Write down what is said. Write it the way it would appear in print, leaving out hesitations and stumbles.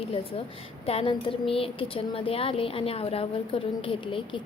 त्यानंतर मी किचनमध्ये आले आणि आवरावर करून घेतले की.